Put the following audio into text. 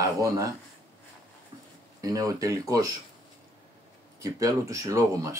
Αγώνα είναι ο τελικός κυπέλλου του συλλόγου μας.